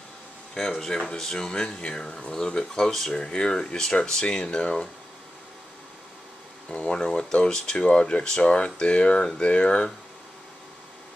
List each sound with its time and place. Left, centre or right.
0.6 s speech: centre
6.7 s speech: left